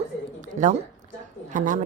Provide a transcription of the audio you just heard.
หลง หันหน้ามา